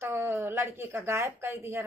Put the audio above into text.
तो लड़की का गायब कइ दिहे।